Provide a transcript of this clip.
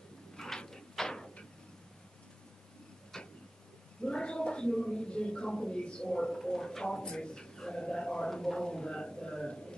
When I talk to Norwegian companies or partners that are involved in the